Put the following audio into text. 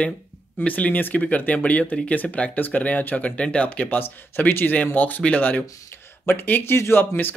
हैं, मिसलिनियस की भी करते हैं, बढ़िया तरीके से प्रैक्टिस कर रहे हैं, अच्छा कंटेंट है आपके पास, सभी चीज़ें हैं, मॉक्स भी लगा रहे हो, बट एक चीज़ जो आप मिस